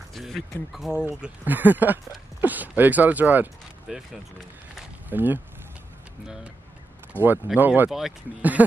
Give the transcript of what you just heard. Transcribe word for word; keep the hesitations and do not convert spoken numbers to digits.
It's freaking cold. Are you excited to ride? Definitely. And you? No. What? No, what? Bike nie.